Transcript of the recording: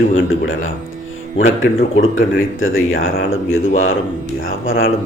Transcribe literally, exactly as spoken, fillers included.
கண்டு விடலாம். உனக்கென்று கொடுக்க நினைத்ததை யாராலும் எதுவாரும் யாவராலும்.